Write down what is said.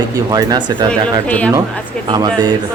কি হয় না সেটা দেখার জন্য আমাদের।